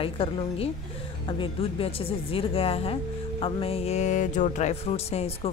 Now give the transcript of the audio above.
कर लूँगी। अब ये दूध भी अच्छे से ज़ीर गया है। अब मैं ये जो ड्राई फ्रूट्स हैं इसको